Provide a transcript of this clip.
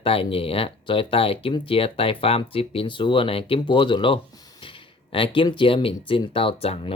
Daaih nyeic aqv, zoix daaih gimv jiex daaih faam ziex binx suv naaiv gimv buo nzunc loh. Gimv jiex minc zinh dauh zaangc